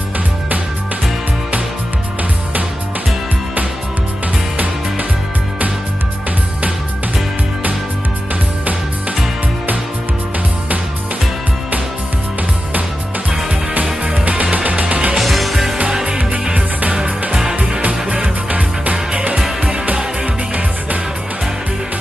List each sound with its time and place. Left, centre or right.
14.0 s music: right
15.1 s music: centre
17.3 s music: right
18.0 s music: right